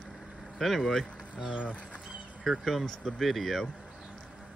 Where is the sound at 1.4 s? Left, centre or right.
Right.